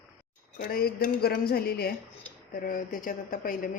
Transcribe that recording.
कढई एकदम गरम झालेली आहे, तर त्याच्यात आता पहिलं मी